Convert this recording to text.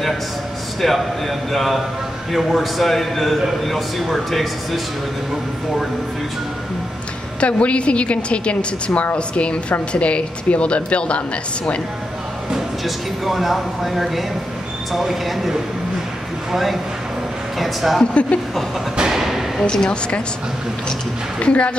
Next step, and we're excited to see where it takes us this year and then moving forward in the future. Doug, what do you think you can take into tomorrow's game from today to be able to build on this win? Just keep going out and playing our game. That's all we can do. Keep playing. Can't stop. Anything else, guys? I'm good, thank you. Congratulations.